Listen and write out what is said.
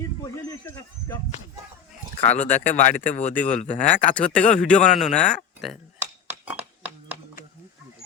কালো দেখে বাড়িতে বৌদি বলবে, হ্যাঁ কাজ করতে গিয়ে ভিডিও বানানো না।